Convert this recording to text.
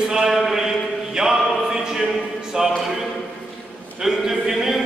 Isaia grăit, iată, zicem, s-a amărât, întâmpinând.